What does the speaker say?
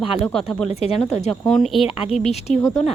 ভালো কথা বলেছে জানো তো, যখন এর আগে বৃষ্টি হতো না।